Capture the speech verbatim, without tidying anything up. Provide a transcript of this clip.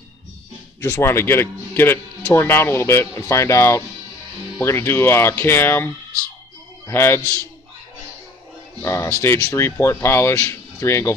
Just wanted to get it get it torn down a little bit and find out. We're gonna do uh, cam, heads, uh, stage three port polish, three angle.